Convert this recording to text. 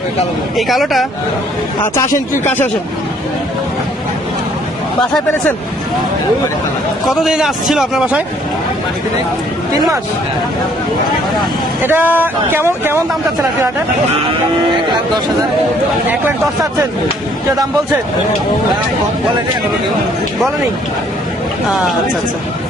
এই কালোটা। আচ্ছা, আসেন, একটু কাছে আসেন। বাসায় পেরেছেন? কতদিন আসছিল আপনার বাসায়? 3 মাস। এটা কেমন কেমন দাম চাচ্ছেন আপনি হাটে? 1,10,000। 1,10,000 চাচ্ছেন। কেউ দাম বলছে? বলেনি। আচ্ছা আচ্ছা।